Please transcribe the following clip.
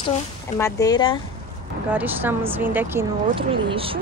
É madeira. Agora estamos vindo aqui no outro lixo.